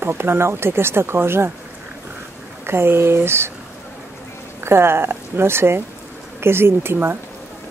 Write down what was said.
Poblenou té aquesta cosa que és, que, no sé, que és íntima.